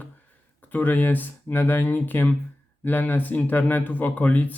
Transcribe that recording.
Który jest nadajnikiem dla nas internetu w okolicy.